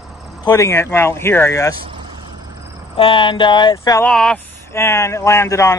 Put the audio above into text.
Putting it, well, here, I guess. And it fell off and it landed on